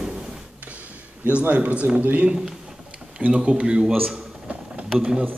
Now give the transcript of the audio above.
Я знаю про цей водогін. Він охоплює у вас до 12.